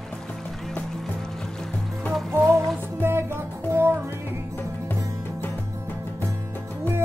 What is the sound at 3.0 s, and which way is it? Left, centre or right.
Music, right.